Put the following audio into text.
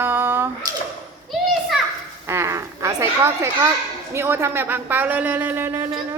เอาใส่คอกใส่คอกมีโอทำแบบอ่างเปาเร็วเร็วเร็วเร็วเร็วเร็ว。